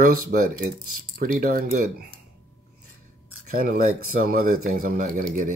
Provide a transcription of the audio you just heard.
Gross, but it's pretty darn good. Kind of like some other things I'm not going to get